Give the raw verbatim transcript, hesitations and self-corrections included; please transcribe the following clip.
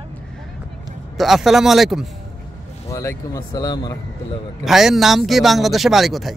তো আসসালামু আলাইকুম। ওয়ালাইকুম আসসালাম রহমতুল্লাহ। ভাইয়ের নাম কি, বাংলাদেশে বাড়ি কোথায়?